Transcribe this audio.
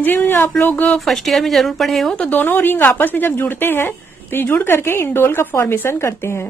आप लोग first year में जरूर पढ़े हो। तो दोनों रिंग आपस में जब जुड़ते हैं तो ये जुड़ करके इंडोल का फॉर्मेशन करते हैं।